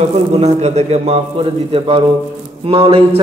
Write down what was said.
সকল গুনাহ খাতাকে মাফ করে দিতে পারো। মাওলা।